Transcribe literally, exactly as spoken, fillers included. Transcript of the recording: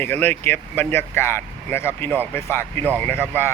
นี่ก็เลยเก็บบรรยากาศนะครับ พี่น้องไปฝากพี่น้องนะครับว่า